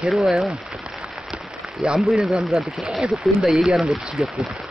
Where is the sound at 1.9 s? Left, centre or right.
Centre.